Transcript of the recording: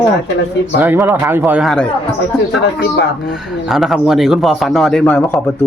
เทื่อละ 10 บาท เออ มาลองถามอีพ่ออยู่หาได้ เอาซื้อเทื่อละ 10 บาทนี่ เอานะครับ งวดนี้คุณพ่อฝันว่าเด็กน้อยมาเคาะประตู